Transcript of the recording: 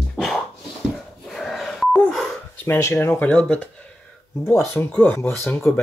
Asmeniškai nežinau kodėl, bet buvo sunku, bet.